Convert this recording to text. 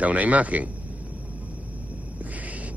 Una imagen.